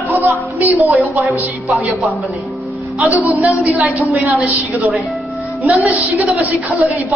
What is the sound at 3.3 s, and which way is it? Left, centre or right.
A woman's voice, right.